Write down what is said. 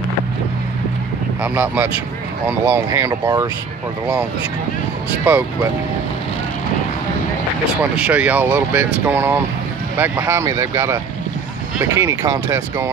I'm not much on the long handlebars or the long spoke, but just wanted to show y'all a little bit what's going on. Back behind me, they've got a bikini contest going.